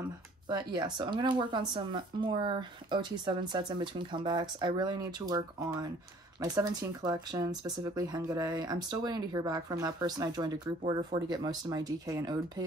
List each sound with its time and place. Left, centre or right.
0.5 s speech: centre